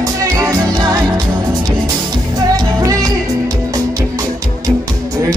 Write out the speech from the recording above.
Please, baby, please.